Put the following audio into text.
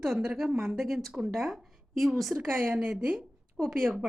తొందరగా మందగించకుండా ఈ ఉసిరికాయ అనేది ఉపయోగపడుతుంది.